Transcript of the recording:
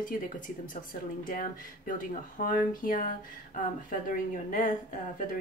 You. They could see themselves settling down, building a home here, feathering your nest,